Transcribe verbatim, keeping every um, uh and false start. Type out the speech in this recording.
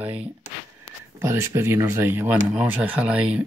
Ahí para despedirnos de ella. Bueno, vamos a dejarla ahí.